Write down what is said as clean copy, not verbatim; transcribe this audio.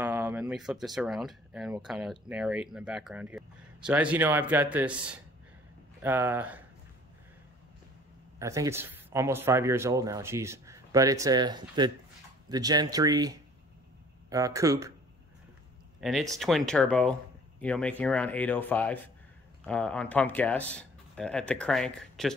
And let me flip this around and we'll kind of narrate in the background here. So as you know, I've got this, I think it's almost 5 years old now, geez. But it's the Gen 3 coupe, and it's twin turbo, you know, making around 805 on pump gas at the crank, just.